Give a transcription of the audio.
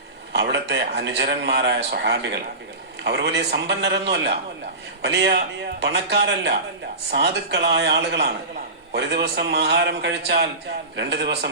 അവിടുത്തെ അനുചരന്മാരായ സ്വഹാബികൾ, അവർ വലിയ സമ്പന്നരൊന്നുമല്ല, വലിയ പണക്കാരല്ല, സാധുക്കളായ ആളുകളാണ്. ഒരു ദിവസം ആഹാരം കഴിച്ചാൽ 2 ദിവസം.